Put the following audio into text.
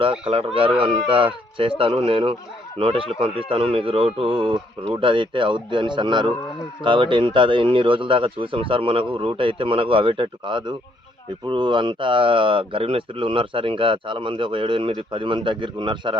Collector గారు అంతా చేస్తాను, నేను నోటీసులు పంపిస్తాను, మీకు రూట్ అదైతే అవుద్ది అనేసి అన్నారు. కాబట్టి ఇన్ని రోజుల దాకా చూసాం సార్, మనకు రూట్ అయితే మనకు అవేటట్టు కాదు. ఇప్పుడు అంతా గర్భిణీ స్త్రీలు ఉన్నారు సార్, ఇంకా చాలా మంది ఒక 7, 8, 10 మంది దగ్గరికి ఉన్నారు సార్.